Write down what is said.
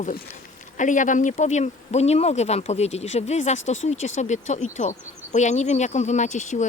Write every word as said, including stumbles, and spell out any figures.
Ale ja wam nie powiem, bo nie mogę wam powiedzieć, że wy zastosujcie sobie to i to, bo ja nie wiem, jaką wy macie siłę.